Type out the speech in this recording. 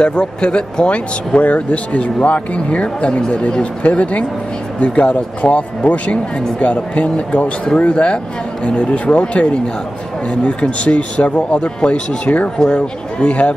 Several pivot points where this is rocking here. I mean that it is pivoting. You've got a cloth bushing and you've got a pin that goes through that, and it is rotating on. And you can see several other places here where we have